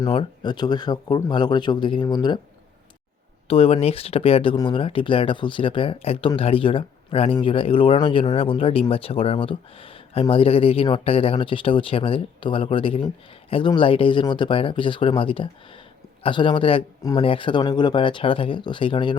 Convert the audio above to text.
নর। এবার চোখের শখ করুন, ভালো করে চোখ দেখে নিন বন্ধুরা। তো এবার নেক্সট একটা পেয়ার দেখুন বন্ধুরা, টিপলার একটা ফুলসিরা পেয়ার, একদম ধাড়ি জোড়া, রানিং জোড়া। এগুলো ওড়ানোর জন্য না বন্ধুরা, ডিম বাচ্চা করার মতো। আমি মাদিটাকে দেখি নটটাকে দেখানোর চেষ্টা করছি আপনাদের, তো ভালো করে দেখে নিন। একদম লাইট আইজের মধ্যে পায়রা, বিশেষ করে মাদিটা। আসলে আমাদের একসাথে অনেকগুলো পায়রা ছাড়া থাকে, তো সেই কারণের জন্য।